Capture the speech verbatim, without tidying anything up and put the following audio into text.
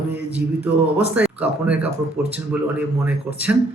উনি জীবিত অবস্থায় কাফনের কাপড় পরছেন বলে উনি মনে করছেন।